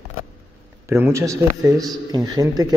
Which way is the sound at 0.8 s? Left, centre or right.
Centre.